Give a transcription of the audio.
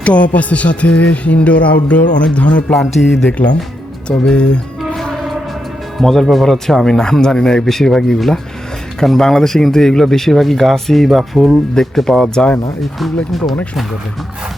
Top আছে সাথে, indoor outdoor অনেক ধরনের প্লান্টই দেখলাম। তবে মজার ব্যাপার হচ্ছে আমি নাম জানি না বেশিরভাগই এগুলা, কারণ বাংলাদেশে কিন্তু এগুলো বেশিরভাগই গাছই বা ফুল দেখতে পাওয়া যায় না। এই ফুলগুলো কিন্তু অনেক সুন্দর দেখুন।